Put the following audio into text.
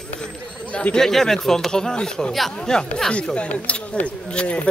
Jij bent van de Galvani school. Ja. Ja, dat zie ik ook. Hey. Nee.